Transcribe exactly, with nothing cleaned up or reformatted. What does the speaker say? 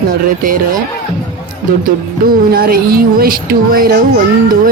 ನೋಡ್ರಿ ತೇರು, ದೊಡ್ಡ ದೊಡ್ಡ ಹೂವಿನ ಹಾರ. ಈ ಹೂವು ಇಷ್ಟು ಹೂವು ಇರೋವು ಒಂದು ಹೂವು.